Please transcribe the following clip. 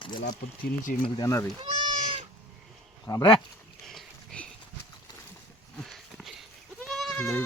याला आपण 3 ml देणार आहे. थांब रे. लय.